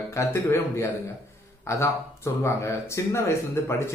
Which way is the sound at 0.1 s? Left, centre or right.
Left.